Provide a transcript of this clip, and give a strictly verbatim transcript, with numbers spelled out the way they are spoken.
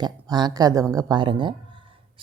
பார்க்காதவங்க பாருங்கள்.